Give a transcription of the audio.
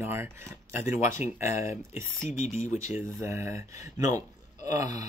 I've been watching CBB, which is no.